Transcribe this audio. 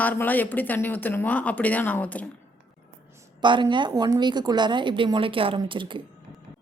நார்மலாக எப்படி தண்ணி ஊற்றணுமோ அப்படி தான் நான் ஊற்றுறேன். பாருங்கள், 1 வீக்குக்குள்ளார இப்படி முளைக்க ஆரம்பிச்சிருக்கு.